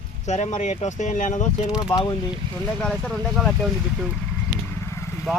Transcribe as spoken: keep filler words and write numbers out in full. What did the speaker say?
సరే మరి ఎటు వస్తే ఏం లేనదో, చేను కూడా బాగుంది. రెండు ఎకరాలు వేస్తే రెండు ఎకరాలు అట్టే ఉంది బిట్టు. బాగా.